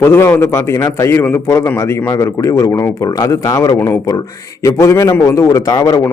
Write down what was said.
பொதுவாக வந்து பார்த்தீங்கன்னா தயிர் வந்து புரதம் அதிகமாக இருக்கக்கூடிய ஒரு உணவுப் பொருள். அது தாவர உணவுப் பொருள். எப்போதுமே நம்ம வந்து ஒரு தாவர உணவு